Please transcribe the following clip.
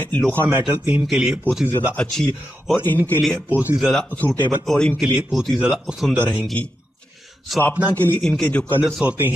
लोहा मेटल इनके लिए बहुत ही ज्यादा अच्छी और इनके लिए बहुत ही ज्यादा सूटेबल और इनके लिए बहुत ही ज्यादा सुंदर रहेंगी। स्वापना के लिए इनके जो कलर्स होते हैं।